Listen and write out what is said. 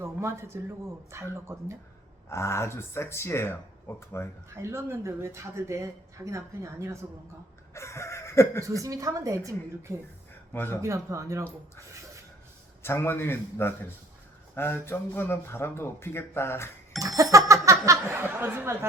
엄마한테도 이르고 다 일렀거든요. 아주 섹시해요, 오토바이가. 다 일렀는데 왜 다들 내 자기 남편이 아니라서 그런가? 조심히 타면 되지 뭐 이렇게. 맞아. 자기 남편 아니라고. 장모님이 나한테 그랬어. 아, 쫑구는 바람도 못 피겠다. 거짓말 다.